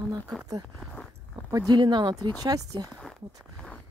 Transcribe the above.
Она как-то поделена на три части. Вот.